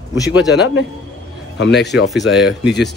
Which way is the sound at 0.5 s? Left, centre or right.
Left.